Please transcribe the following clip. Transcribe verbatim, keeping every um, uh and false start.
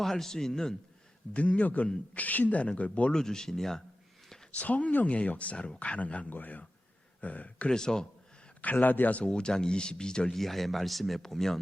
할 수 있는 능력은 주신다는 거예요. 뭘로 주시냐? 성령의 역사로 가능한 거예요. 그래서 갈라디아서 오 장 이십이 절 이하의 말씀에 보면.